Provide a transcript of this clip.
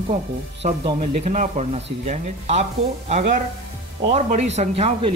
अंकों को शब्दों में लिखना पढ़ना सीख जाएंगे। आपको अगर और बड़ी संख्याओं के